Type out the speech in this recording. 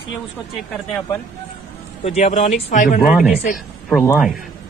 ये उसको चेक करते हैं अपन। तो जेब्रॉनिक्स 500 की Zebronics, for life.